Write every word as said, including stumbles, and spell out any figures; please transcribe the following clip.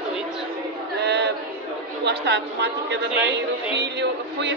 Switch. Uh, lá está a temática da mãe e do filho. Foi.